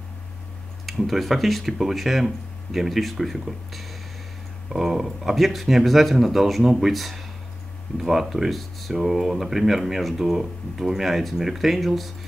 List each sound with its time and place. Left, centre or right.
0.8 s speech: centre